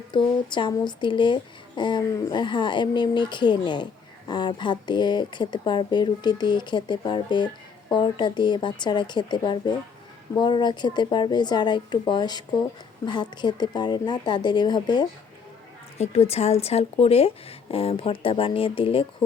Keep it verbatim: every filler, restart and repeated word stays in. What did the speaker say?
তো চামচ দিলে হ্যাঁ এমনি এমনি খেয়ে নেয়। আর ভাত দিয়ে খেতে পারবে, রুটি দিয়ে খেতে পারবে, পরোটা দিয়ে বাচ্চারা খেতে পারবে, বড়রা খেতে পারবে। যারা একটু বয়স্ক ভাত খেতে পারে না তাদের এভাবে একটু ঝাল ঝাল করে ভর্তা বানিয়ে দিলে খুব।